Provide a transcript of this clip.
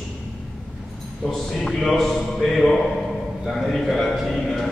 Dos siglos, pero la América Latina.